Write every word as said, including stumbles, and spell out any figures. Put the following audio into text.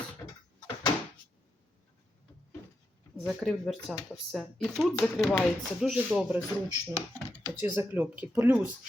Закрив дверцята, все. І тут закривається дуже добре, зручно оці закльопки. Плюс.